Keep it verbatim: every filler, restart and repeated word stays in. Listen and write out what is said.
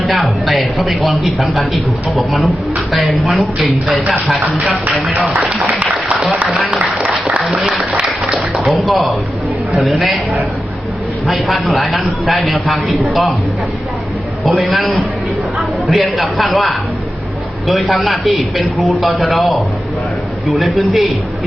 เจ้า แต่ทรัพยากรที่สำคัญที่สุดเขาบอกมนุษย์ แต่มนุษย์เก่งแต่ถ้าขาดทุนทรัพย์ไปไม่รอด เพราะฉะนั้นตรงนี้ ผมก็เสนอแนะ ให้ท่านทั้งหลายนั้นใช้แนวทางที่ถูกต้อง ผมเองนั้น เรียนกับท่านว่า เคยทำหน้าที่เป็นครูตชด อยู่ในพื้นที่